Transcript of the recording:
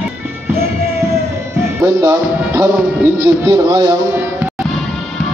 Vendor thar in zirtir a ngai ang.